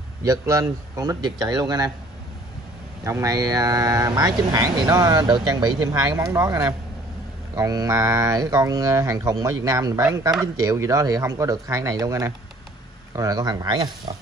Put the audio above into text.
Giật lên con nít giật chạy luôn anh em. Dòng này máy chính hãng thì nó được trang bị thêm hai cái món đó anh em. Còn mà cái con hàng thùng ở Việt Nam mình bán 8-9 triệu gì đó thì không có được hai cái này đâu anh em. Con này là con hàng bãi nha.